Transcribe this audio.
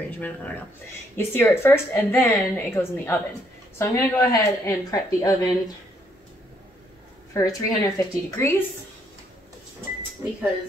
Arrangement, I don't know. You sear it first and then it goes in the oven. So I'm gonna go ahead and prep the oven for 350 degrees because